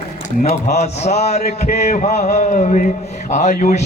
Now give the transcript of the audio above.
नभासारखे व्हावे आयुष्य.